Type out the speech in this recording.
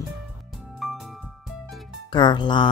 Garland.